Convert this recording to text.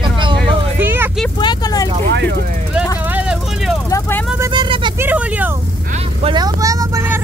Sí, aquí fue con lo del caballo de Julio. ¿Lo podemos volver a repetir, Julio? ¿Ah? Podemos volver a